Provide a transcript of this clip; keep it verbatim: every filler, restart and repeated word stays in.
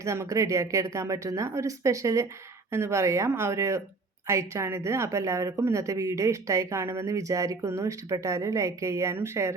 നമുക്ക് റെഡിയാക്കി എടുക്കാൻ പറ്റുന്ന ഒരു സ്പെഷ്യൽ എന്ന് പറയാം, ആ ഒരു ഐറ്റമാണിത്. അപ്പോൾ എല്ലാവർക്കും ഇന്നത്തെ വീഡിയോ ഇഷ്ടമായി കാണുമെന്ന് വിചാരിക്കുന്നു. ഇഷ്ടപ്പെട്ടാൽ ലൈക്ക് ചെയ്യാനും ഷെയർ.